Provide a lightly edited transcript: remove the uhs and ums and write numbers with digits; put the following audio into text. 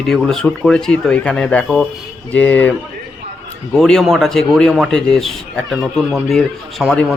ভিডিওগুলো শ্যুট করেছি। তো এখানে দেখো যে গৌড়ীয় মঠ আছে, গৌড়ীয় মঠে যে একটা নতুন মন্দির, সমাধি।